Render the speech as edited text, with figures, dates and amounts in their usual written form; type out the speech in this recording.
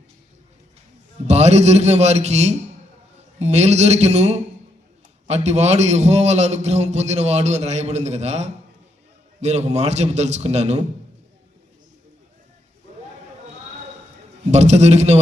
భార్య దొరికిన వారికి మేలు దొరికెను, అట్టివాడు యెహోవాల అనుగ్రహం పొందినవాడు అని రాయబడింది కదా. నేను ఒక మాట చెప్పదలుచుకున్నాను. భర్త దొరికిన.